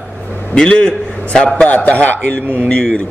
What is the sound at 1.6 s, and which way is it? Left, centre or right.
A man's voice, left.